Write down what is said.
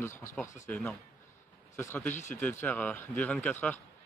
De transport, ça c'est énorme. Sa stratégie, c'était de faire des 24 heures.